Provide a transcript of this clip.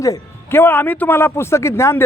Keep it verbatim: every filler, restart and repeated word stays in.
म्हणजे केवळ आम्ही तुम्हाला पुस्तकी ज्ञान देतो.